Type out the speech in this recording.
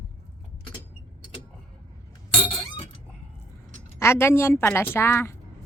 Ah, ganyan pala siya.